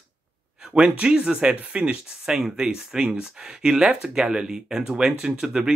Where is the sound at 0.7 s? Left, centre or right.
Right.